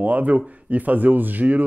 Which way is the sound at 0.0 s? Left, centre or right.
Right.